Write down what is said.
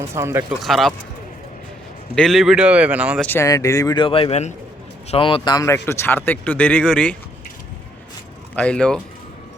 Sound একটু খারাপ। Daily video পাইবেন আমাদের চ্যানেলে, ডেলি ভিডিও পাইবেন। সম্ভবত আমরা একটু ছাড়তে একটু দেরি করি পাইলেও।